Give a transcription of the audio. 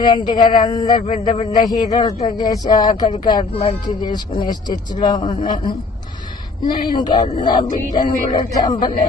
గారు అందరు పెద్ద పెద్ద హీరోలతో చేసి ఆఖరికి ఆత్మహత్య చేసుకునే స్థితిలో ఉన్నాను. నేను కాదు, నా బిడ్డను కూడా చంపలేను.